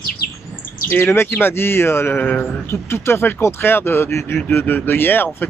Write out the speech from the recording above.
Et le mec il m'a dit tout à fait le contraire de hier en fait.